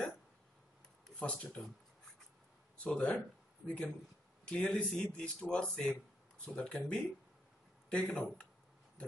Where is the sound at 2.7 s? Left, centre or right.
Centre.